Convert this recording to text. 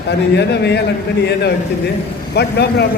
తను ఏదో వేయాలనుకుని ఏదో వచ్చింది, but no problem.